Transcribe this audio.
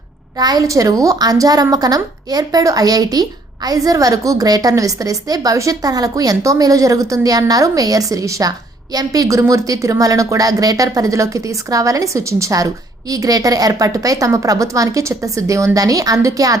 రాయల చెరువు, అంజారమ్మకనం, Yerpedu IIT, IISER వరకు గ్రేటర్ను విస్తరిస్తే భవిష్యత్ తరాలకు ఎంతో మేలు జరుగుతుంది అన్నారు మేయర్ శిరీష. ఎంపీ గురుమూర్తి తిరుమలను కూడా గ్రేటర్ పరిధిలోకి తీసుకురావాలని సూచించారు. ఈ గ్రేటర్ ఏర్పాటుపై తమ ప్రభుత్వానికి చిత్తశుద్ధి ఉందని, అందుకే ఆ